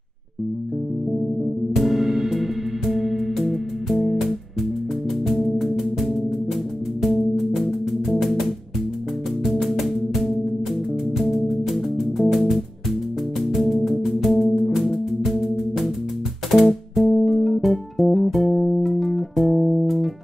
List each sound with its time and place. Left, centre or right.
1.8 s music: centre
7.0 s music: centre
11.3 s music: centre
13.6 s music: centre
16.4 s music: centre